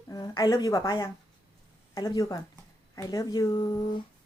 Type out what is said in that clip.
เออ I love you ป๊าป้ายัง I love you ก่อน I love you.